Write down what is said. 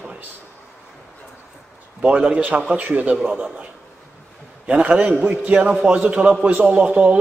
Boylarga shafqat shu yerda, birodarlar. Ya'ni qarang, bu 2,5% to'lab qo'ysa Alloh taolo.